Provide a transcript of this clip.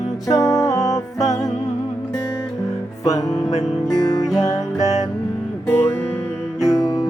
ชอบฟัง ฟังมันอยู่อย่างนั้นวนอยู่